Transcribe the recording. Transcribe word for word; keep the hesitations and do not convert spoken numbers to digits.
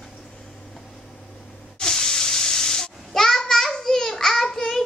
Я.